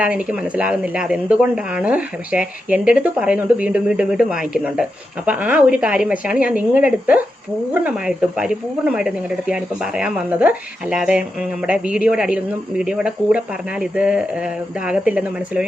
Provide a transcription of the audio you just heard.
എനിക്ക് മനസ്സിലാകുന്നില്ല അതെന്തുകൊണ്ടാണ്. പക്ഷേ എന്റെ അടുത്ത് പറയുന്നുണ്ട്, വീണ്ടും വീണ്ടും വീണ്ടും വാങ്ങിക്കുന്നുണ്ട്. അപ്പോൾ ആ ഒരു കാര്യം വെച്ചാണ് ഞാൻ നിങ്ങളുടെ അടുത്ത് പൂർണ്ണമായിട്ടും പരിപൂർണമായിട്ടും നിങ്ങളുടെ അടുത്ത് ഞാനിപ്പം പറയാൻ വന്നത്. അല്ലാതെ നമ്മുടെ വീഡിയോയുടെ അടിയിലൊന്നും വീഡിയോയുടെ കൂടെ പറഞ്ഞാൽ ഇത് ഇതാകത്തില്ലെന്ന് മനസ്സിലായി.